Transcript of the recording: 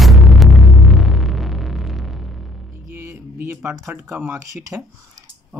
ये BA part third का marksheet है।